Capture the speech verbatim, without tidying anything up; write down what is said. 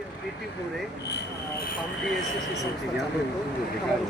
B T Gore, form D S S ही संस्था चालवतो.